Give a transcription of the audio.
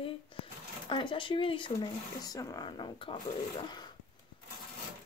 And it's actually really sunny this summer and I can't believe it.